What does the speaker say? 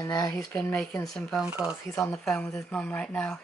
And he's been making some phone calls. He's on the phone with his mum right now.